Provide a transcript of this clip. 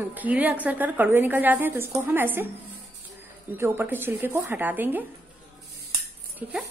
खीरे अक्सर कर कड़वे निकल जाते हैं, तो इसको हम ऐसे इनके ऊपर के छिलके को हटा देंगे, ठीक है।